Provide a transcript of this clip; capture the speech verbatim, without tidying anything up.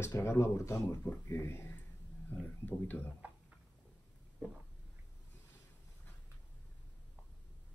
Despegar lo abortamos porque... A ver, un poquito de agua.